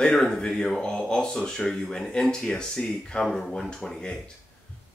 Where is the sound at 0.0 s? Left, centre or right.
Centre.